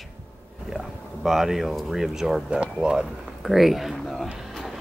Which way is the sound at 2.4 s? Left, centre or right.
Centre.